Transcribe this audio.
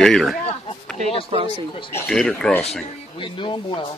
Gator. Gator Crossing. Gator Crossing. We knew him well.